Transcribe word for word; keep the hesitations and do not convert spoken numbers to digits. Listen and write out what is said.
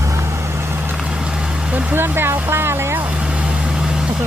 เพื่อนๆไปเอากล้าแล้ว